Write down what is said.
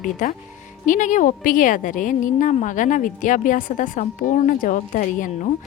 ನುಡಿದ, "ನಿನಗೆ ಒಪ್ಪಿಗೆಯಾದರೆ ನಿನ್ನ ಮಗನ ವಿದ್ಯಾಭ್ಯಾಸದ ಸಂಪೂರ್ಣ ಜವಾಬ್ದಾರಿಯನ್ನು.